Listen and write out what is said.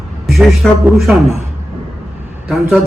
विशेषतः पुरुषांना त्यांचा.